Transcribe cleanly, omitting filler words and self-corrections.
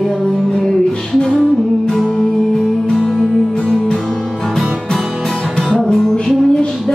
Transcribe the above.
Белыми вишнями. Кого же мне ждать?